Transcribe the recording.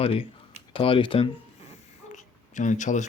Tarihten yani çalış.